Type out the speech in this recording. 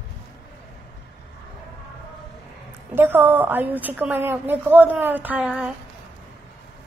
देखो आयुषी को मैंने अपने गोद में उठाया है।